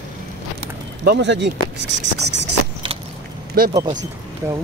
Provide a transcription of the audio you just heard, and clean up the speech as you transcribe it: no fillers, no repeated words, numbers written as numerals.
Vamos allí. Ven, papacito.